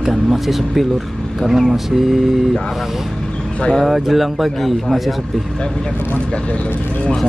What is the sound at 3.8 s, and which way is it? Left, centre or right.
Speech, centre.